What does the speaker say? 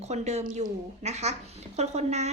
คนเดิมอยู่นะคะ คนคนนั้